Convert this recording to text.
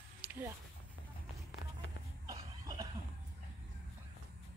र।